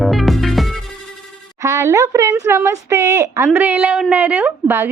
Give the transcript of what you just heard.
Hello friends, నమస్తే. అందరూ ఎలా ఉన్నారు? బాగా.